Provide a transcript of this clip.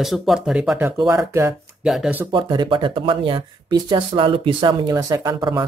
Support daripada keluarga, nggak ada support daripada temannya, Pisces selalu bisa menyelesaikan permasalahan.